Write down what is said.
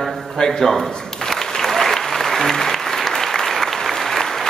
Craig Jones.